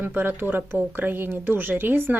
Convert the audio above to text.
Температура по Україні дуже різна.